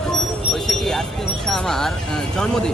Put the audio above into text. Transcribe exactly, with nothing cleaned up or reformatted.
হয়েছে কি, আজকে হচ্ছে আমার আহ, জন্মদিন।